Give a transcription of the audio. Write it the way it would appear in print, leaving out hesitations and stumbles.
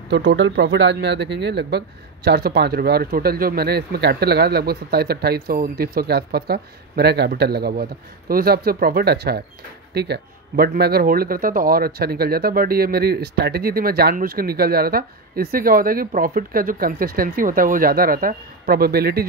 तो total profit आज मेरा देखेंगे लगभग 405 रुपये, और टोटल जो मैंने इसमें कैपिटल लगाया लगभग 2700, 2800, 2900 के आसपास का मेरा कैपिटल लगा हुआ था। तो उस हिसाब से प्रॉफिट अच्छा है, ठीक है। बट मैं अगर होल्ड करता तो और अच्छा निकल जाता, बट ये मेरी स्ट्रैटेजी थी, मैं जानबूझ के निकल जा रहा था। इससे क्या होता है कि प्रॉफिट का जो कंसिस्टेंसी होता है वो ज़्यादा रहता है, प्रोबेबिलिटी।